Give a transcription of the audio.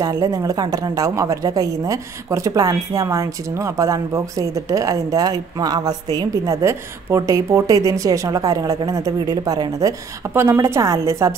Channel നിങ്ങൾ കണ്ടിട്ടുണ്ടാവും. അവരുടെ കയ്യിൽ നിന്ന് കുറച്ച് പ്ലാന്റ്സ് ഞാൻ വാങ്ങിച്ചിരുന്നു. അപ്പോൾ അത് അൺബോക്സ് ചെയ്തിട്ട് അതിന്റെ അവസ്ഥയും പിന്നെ അത് പോട്ട് ചെയ്തതിന് ശേഷമുള്ള കാര്യങ്ങളൊക്കെയാണ് ഇന്നത്തെ വീഡിയോയിൽ പറയണത്. അപ്പോൾ നമ്മുടെ ചാനൽ